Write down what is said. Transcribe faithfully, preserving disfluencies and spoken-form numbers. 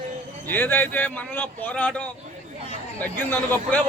ఏదైతే మనలో పోరాటం తగ్గిందనుకప్పుడే.